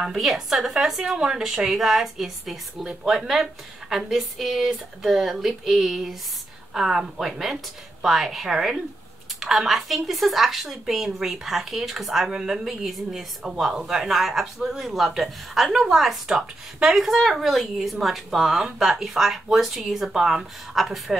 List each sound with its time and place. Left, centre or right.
0.0 s a woman's voice: centre
1.1 s a woman's voice: right
1.4 s a woman's voice: centre